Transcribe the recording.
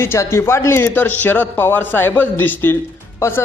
छाती फाडली तर शरद पवार साहेबच दिसतील असं.